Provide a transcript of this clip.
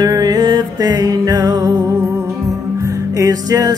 If they know it's just.